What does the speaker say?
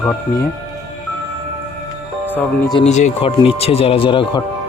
ঘট নিয়ে সব নিজে নিজে ঘট নিচ্ছে, যারা যারা ঘট।